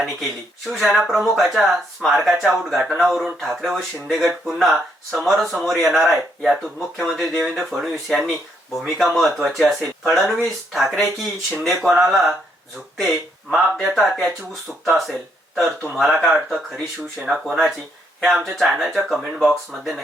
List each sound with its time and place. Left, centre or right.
0.7 s speech: centre